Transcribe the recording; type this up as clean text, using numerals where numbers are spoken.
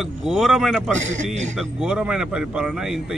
ఘోరమైన పరిస్థితి, ఇంత ఘోరమైన పరిపాలన, ఇంత.